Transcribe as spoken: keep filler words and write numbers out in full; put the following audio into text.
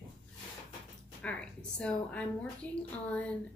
All right, so I'm working on